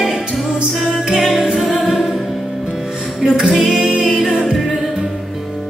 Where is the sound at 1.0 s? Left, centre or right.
Centre.